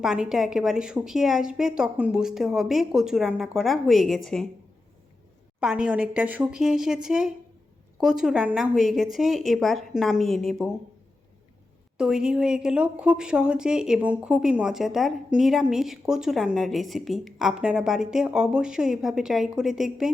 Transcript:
পানিটা একেবারে শুকিয়ে আসবে, তখন বুঝতে হবে কচু রান্না করা হয়ে গেছে। পানি অনেকটা শুকিয়ে এসেছে, কচু রান্না হয়ে গেছে। এবার নামিয়ে নেব। তৈরি হয়ে গেল খুব সহজে এবং খুবই মজাদার নিরামিষ কচু রান্নার রেসিপি। আপনারা বাড়িতে অবশ্যই এভাবে ট্রাই করে দেখবেন।